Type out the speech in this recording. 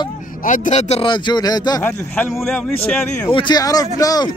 عند هذا الرجل هذا. هذا الفحل مولاهم اللي شاريهم وتعرفنا.